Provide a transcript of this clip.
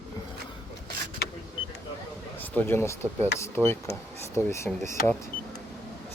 195 стойка, 180.